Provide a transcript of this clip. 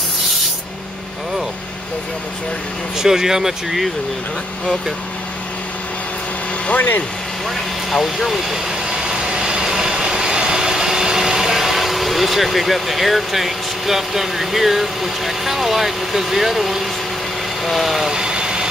Oh. Shows you how much air you're using. Shows you how much you're using then, huh? Oh, okay. Morning. Morning. How was your weekend? It looks like they got the air tank stuffed under here, which I kind of like because the other ones,